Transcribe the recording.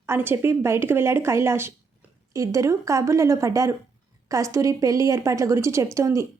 అని చెప్పి బయటకు వెళ్ళాడు కైలాష్. ఇద్దరూ కబుర్లలో పడ్డారు. కస్తూరి పెళ్లి ఏర్పాట్ల గురించి చెప్తోంది.